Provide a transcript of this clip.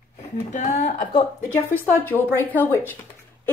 Huda. I've got the Jeffree Star Jawbreaker, which